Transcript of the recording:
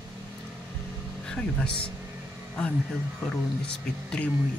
Хай вас ангел-охоронець підтримує.